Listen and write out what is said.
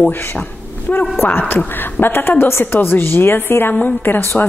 roxa. Número 4. Batata doce todos os dias irá manter a sua